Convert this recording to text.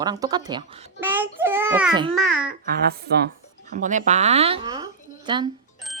거랑 똑같아요. 매주 오케이. 엄마. 알았어. 한번 해봐. 짠.